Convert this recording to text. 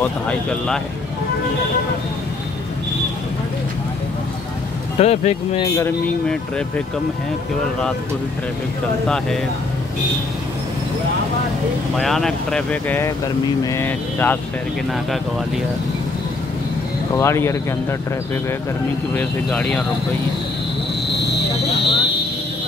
बहुत हाई चल रहा है। ट्रैफिक में, गर्मी में ट्रैफिक कम है, केवल रात को ही ट्रैफिक चलता है। भयानक ट्रैफिक है गर्मी में। चार शहर के नाका ग्वालियर के अंदर ट्रैफिक है। गर्मी की वजह से गाड़ियां रुक गई हैं।